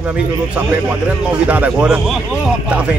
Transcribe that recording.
Meu amigo Dudu Sapé com uma grande novidade agora. Tá vendendo.